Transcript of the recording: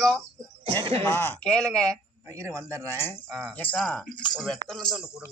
கேட்கட்டுமா? கேளுங்க. இரு வந்துடுறேன். ஏக்கா, ஒரு வெத்தல இருந்து ஒண்ணு கொடுங்க.